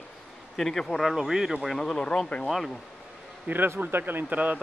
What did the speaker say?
Tienen que forrar los vidrios para que no se los rompen o algo. Y resulta que la entrada